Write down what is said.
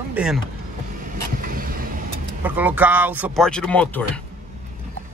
Lambendo. Pra colocar o suporte do motor.